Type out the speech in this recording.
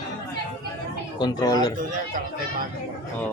Controller. Oh.